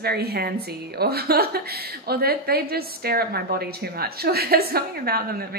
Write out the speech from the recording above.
Very handsy, or they just stare at my body too much, or there's something about them that